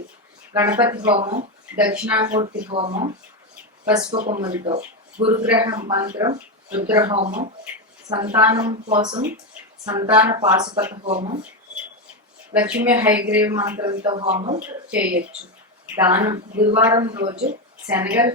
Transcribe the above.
గణపతి హోమం, దక్షిణామూర్తి హోమం పసుపు కొమ్ములతో, గురుగ్రహ మంత్రం రుద్రహోమం, సంతానం కోసం సంతాన పాశుపత హోమం, లక్ష్మీ హయగ్రీవ మంత్రంతో హోమం చేయొచ్చు. దానం గురువారం రోజు శనగలు.